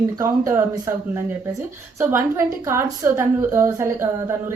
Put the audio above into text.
Count miss అవుతుందని చెప్పేసి. So 120 cards తను.